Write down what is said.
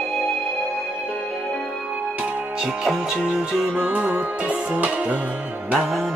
지켜주지 못했었던 많은.